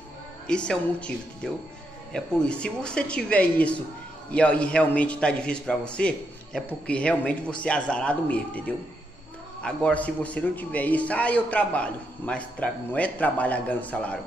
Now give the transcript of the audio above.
Esse é o motivo, entendeu? É por isso. Se você tiver isso e realmente tá difícil pra você, é porque realmente você é azarado mesmo, entendeu? Agora, se você não tiver isso, ah, eu trabalho, mas não é trabalhar ganhando salário.